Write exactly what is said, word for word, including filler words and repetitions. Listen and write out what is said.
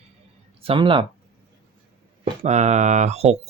สำหรับ หก